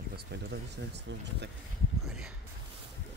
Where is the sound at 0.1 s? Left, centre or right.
Right.